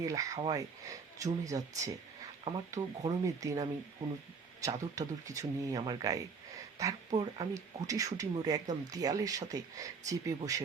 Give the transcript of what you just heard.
হাওয়ায় জমে যাচ্ছে। আমার তো গরমের দিন, আমি কোনো চাদর টাদর কিছু নেই আমার গায়ে। তারপর আমি গুটিসুটি মেরে একদম দেয়ালের সাথে চেপে বসে।